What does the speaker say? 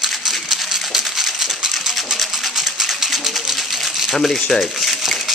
How many shakes?